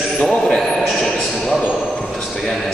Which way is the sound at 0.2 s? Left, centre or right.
Left.